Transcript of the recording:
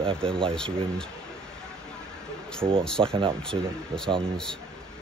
Have their lace rimmed for sucking up to the sons.